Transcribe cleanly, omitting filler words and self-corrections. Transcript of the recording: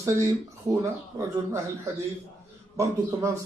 سليم أخونا رجل من أهل الحديث برضو كمان.